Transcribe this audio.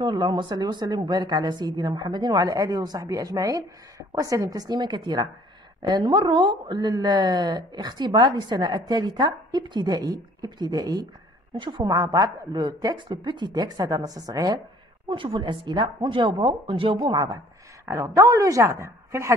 اللهم صل وسلم وبارك على سيدنا محمد وعلى آله وصحبه أجمعين وسلم تسليما كثيرا. نمر للاختبار للسنة الثالثة ابتدائي. نشوفوا مع بعض le texte, le petit texte، هذا نص صغير، ونشوفوا الأسئلة ونجاوبوا مع بعض. Alors, dans le jardin، في.